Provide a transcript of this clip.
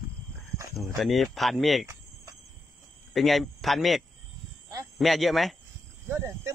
ตอนนี้พันเมฆ เป็นไงพันเมฆ แม่เยอะไหม เยอะเนี่ยเต็ม